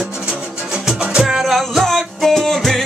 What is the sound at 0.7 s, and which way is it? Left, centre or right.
Music, centre.